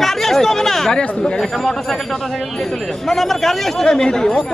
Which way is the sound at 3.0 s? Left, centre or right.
Centre.